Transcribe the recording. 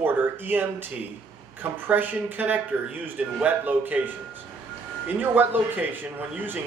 Quarter EMT compression connector used in wet locations. In your wet location, when using